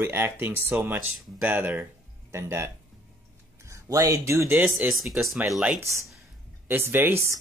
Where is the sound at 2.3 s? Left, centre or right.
Right.